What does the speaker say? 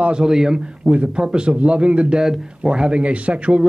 Mausoleum with the purpose of loving the dead or having a sexual